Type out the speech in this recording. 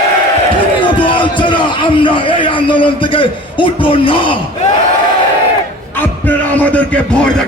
পূর্ণ বল ছাড়া আমরা এই আন্দোলন থেকে উঠব না। আপনারা আমাদেরকে ভয়।